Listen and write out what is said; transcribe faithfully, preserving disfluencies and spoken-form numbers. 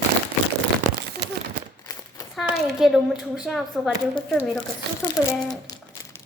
수습, 사 이게 너무 정신없어가지고 좀 이렇게 수습을 해야 될 것 같아요.